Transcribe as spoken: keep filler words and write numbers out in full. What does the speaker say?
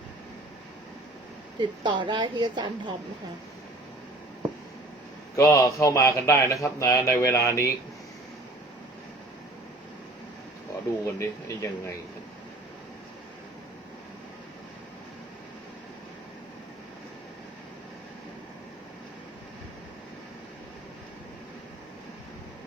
ติดต่อได้ที่อาจารย์ท็อปนะคะ ก็เข้ามากันได้นะครับนะในเวลานี้ ขอดูกันดิยังไง